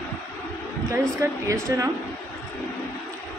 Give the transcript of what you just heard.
Guys इसका test है ना।